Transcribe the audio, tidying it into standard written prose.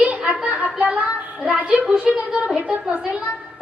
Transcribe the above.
आता आपल्याला राजी खुशीने जर भेटत नसेल ना.